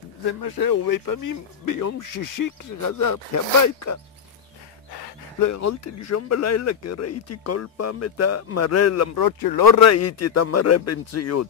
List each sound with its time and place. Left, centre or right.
0.3 s speech: left
4.9 s a sound: left
5.5 s speech: left
9.2 s speech: left
9.8 s speech: left